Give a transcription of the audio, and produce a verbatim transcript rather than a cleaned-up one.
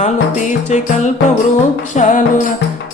తీర్చే కల్ప వృక్షాలురా.